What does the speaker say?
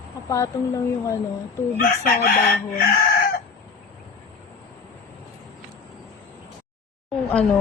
Kapatong lang yung ano, tubig sa dahon. Yung ano,